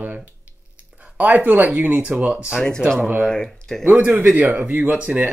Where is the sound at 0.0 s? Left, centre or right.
Right.